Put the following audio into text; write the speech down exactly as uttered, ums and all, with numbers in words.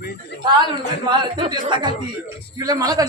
தாலி தக்காளி இவ்வளவு மழை.